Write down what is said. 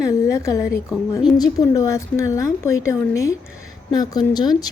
நல்லா கலரிக்கோங்க. இஞ்சி பூண்டு வாசனைலாம் போயிட்ட உடனே நான் கொஞ்சம்.